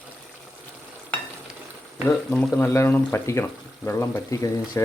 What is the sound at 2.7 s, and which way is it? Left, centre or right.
Speech, left.